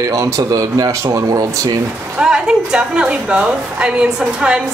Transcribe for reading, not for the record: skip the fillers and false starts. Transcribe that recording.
Onto the national and world scene? I think definitely both. I mean, sometimes